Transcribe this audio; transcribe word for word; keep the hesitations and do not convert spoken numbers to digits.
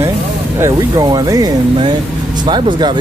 Hey, we going in, man. Sniper's got a